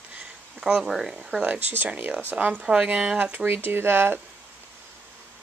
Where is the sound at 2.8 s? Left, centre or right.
Right.